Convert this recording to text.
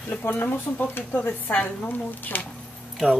Le ponemos un poquito de sal, no mucho. A